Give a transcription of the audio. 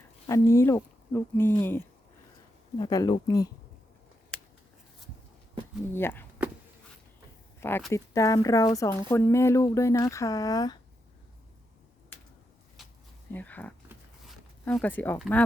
อันนี้ลูก ลูกนี้ แล้วก็ลูกนี้ นี่อ่ะ ฝากติดตามเราสองคนแม่ลูกด้วยนะคะ นี่ค่ะ เฮาก็สิออกมา